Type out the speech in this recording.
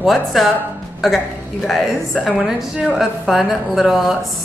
What's up? Okay, you guys, I wanted to do a fun little